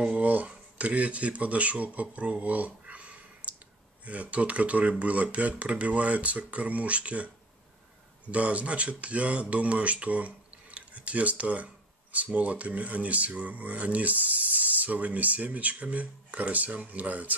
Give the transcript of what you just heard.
Попробовал, третий подошел, попробовал. Тот, который был, опять пробивается к кормушке. Да, значит, я думаю, что тесто с молотыми анисовыми семечками карасям нравится.